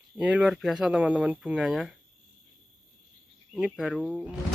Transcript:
Ini luar biasa teman-teman bunganya. Ini baru.